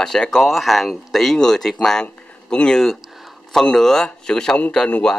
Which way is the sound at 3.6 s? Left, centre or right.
Centre.